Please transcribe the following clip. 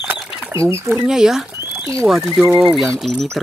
lumpurnya ya. Wadidaw, yang ini.